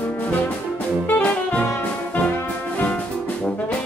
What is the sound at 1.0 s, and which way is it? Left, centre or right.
Music, left.